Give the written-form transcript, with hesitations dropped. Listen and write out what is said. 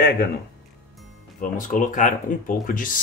Orégano. Vamos colocar um pouco de